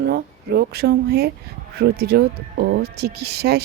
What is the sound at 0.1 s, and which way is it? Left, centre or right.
Speech, right.